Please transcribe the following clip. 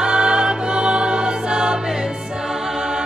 Cosa pensare.